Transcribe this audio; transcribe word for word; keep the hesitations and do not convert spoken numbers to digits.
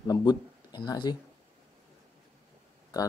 Lembut, enak sih.